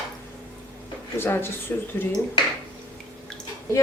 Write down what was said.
Güzelce süzdüreyim.